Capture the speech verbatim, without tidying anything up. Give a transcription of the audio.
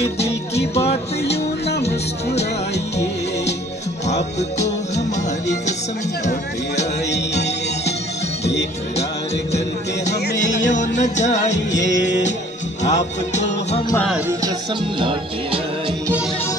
दिल की बात यूं ना मुस्कुराइए, आपको हमारी कसम लौट आइए। बेकरार करके हमें यूं न जाइए, आपको हमारी कसम लौट आइए।